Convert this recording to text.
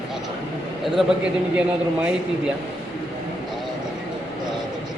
ಇದರ ಬಗ್ಗೆ ನಿಮಗೆ ಏನಾದರೂ ಮಾಹಿತಿ ಇದೆಯಾ?